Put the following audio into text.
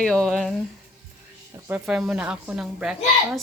Ayun. Nag-prepare muna ako ng breakfast.